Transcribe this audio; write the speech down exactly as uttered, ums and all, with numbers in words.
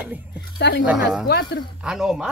Salen unas cuatro. Ah, no, más.